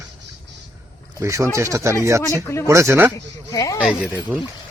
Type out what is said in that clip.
ভীষণ চেষ্টা চালিয়ে যাচ্ছে, করেছে না? এই যে দেখুন।